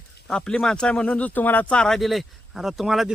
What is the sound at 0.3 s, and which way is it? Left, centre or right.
Speech, centre.